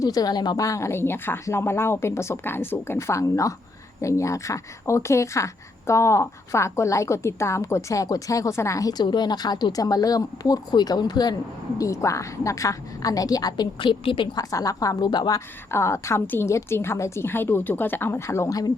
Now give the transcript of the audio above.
จูเจออะไรมาบ้างอะไรอย่างเงี้ยค่ะ เรามาเล่าเป็นประสบการณ์สู่กันฟังเนาะอย่างเงี้ยค่ะ โอเคค่ะ ก็ฝากกดไลค์กดติดตามกดแชร์กดแช่โฆษณาให้จูด้วยนะคะ จูจะมาเริ่มพูดคุยกับเพื่อนๆดีกว่านะคะ อันไหนที่อาจเป็นคลิปที่เป็นสาระความรู้แบบว่า ทำจริงเย็บจริงทำอะไรจริงให้ดูจูก็จะเอามาลงให้